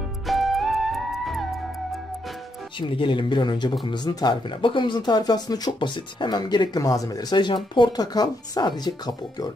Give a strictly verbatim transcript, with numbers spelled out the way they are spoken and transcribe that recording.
Şimdi gelelim bir an önce bakımımızın tarifine. Bakımımızın tarifi aslında çok basit. Hemen gerekli malzemeleri sayacağım. Portakal, sadece kabuğu gördüğünüz.